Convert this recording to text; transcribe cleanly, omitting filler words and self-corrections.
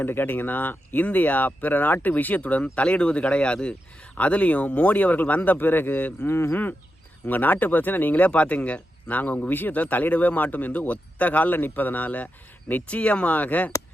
என்று கேட்டிங்கன்னா, இந்தியா பிற நாட்டு விஷயத்துடன் தலையிடுவது கிடையாது. அதுலேயும் மோடி அவர்கள் வந்த பிறகு உங்கள் நாட்டு பிரச்சனை நீங்களே பார்த்துங்க, நாங்கள் உங்கள் விஷயத்தை தலையிடவே மாட்டோம் என்று ஒத்த காலில் நிற்பதனால நிச்சயமாக.